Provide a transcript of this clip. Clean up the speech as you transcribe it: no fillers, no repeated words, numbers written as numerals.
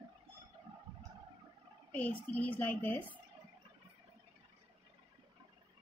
Paste the leaves like this.